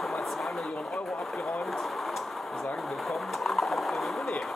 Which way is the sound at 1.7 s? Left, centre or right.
Centre.